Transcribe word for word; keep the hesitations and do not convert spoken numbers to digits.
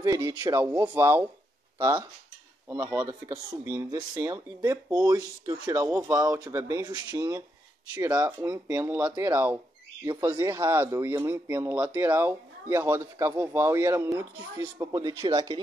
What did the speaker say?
Deveria tirar o oval, tá? Quando a roda fica subindo e descendo, e depois que eu tirar o oval, tiver bem justinha, tirar o empeno lateral. E eu fazia errado, eu ia no empeno lateral e a roda ficava oval e era muito difícil para poder tirar aquele.